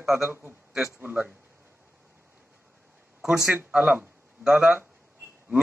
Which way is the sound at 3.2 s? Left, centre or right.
Centre.